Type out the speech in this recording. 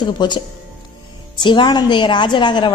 போச்சு. சிவானந்தைய ராஜராகிற.